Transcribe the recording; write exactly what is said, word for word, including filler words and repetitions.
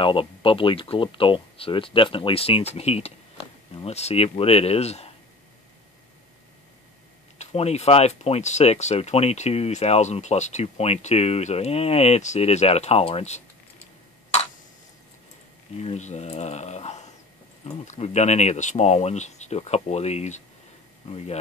All the bubbly Glyptal, so it's definitely seen some heat. And let's see what it is. twenty-five point six, so twenty-two thousand plus two point two, so yeah, it's, it is out of tolerance. Here's, uh, I don't think we've done any of the small ones. Let's do a couple of these. What we got?